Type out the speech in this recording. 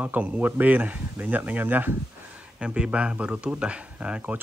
Cổng USB này để nhận anh em nhá. MP3 Bluetooth này. Đấy, có.